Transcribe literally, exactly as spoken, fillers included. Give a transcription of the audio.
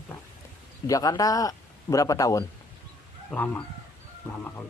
Jakarta berapa tahun? Lama, lama kalau.